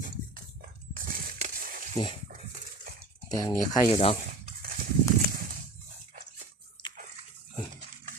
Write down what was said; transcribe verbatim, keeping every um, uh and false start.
นี่ แตงนี้ไข่อยู่ดอก